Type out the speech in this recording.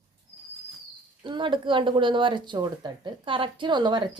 നടുക്ക് കണ്ടും കൂടി ഒന്ന് വരച്ചു കൊടുത്തിട്ട് കറക്റ്റിനൊന്ന് വരച്ച്.